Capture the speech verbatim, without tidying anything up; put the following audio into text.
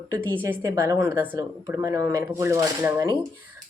పొట్టు తీసేస్తే బలం ఉండదు అసలు. ఇప్పుడు మనం మినపగుళ్ళు వాడుతున్నాం కానీ.